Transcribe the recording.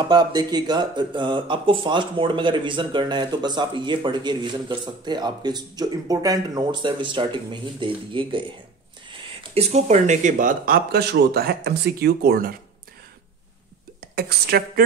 पर आप देखिएगा, आपको फास्ट मोड में अगर रिवीजन करना है तो बस आप ये पढ़ के रिवीजन कर सकते हैं। आपके जो इंपॉर्टेंट नोट्स है वो स्टार्टिंग में ही दे दिए गए हैं। इसको पढ़ने के बाद आपका शुरू होता है MCQ corner. Extracted.